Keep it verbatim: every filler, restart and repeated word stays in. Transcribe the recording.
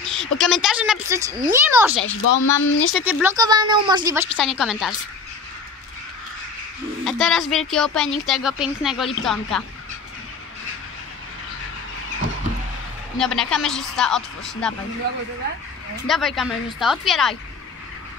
Bo komentarzy napisać nie możesz, bo mam niestety blokowaną możliwość pisania komentarzy. A teraz wielki opening tego pięknego Liptonka. Dobra, kamerzysta, otwórz, dawaj. Dawaj kamerzysta, otwieraj.